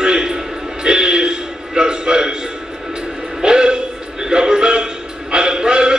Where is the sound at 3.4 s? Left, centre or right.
Centre.